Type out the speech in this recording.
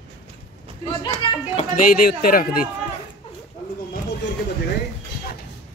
दे दे, उत्ते रख दी।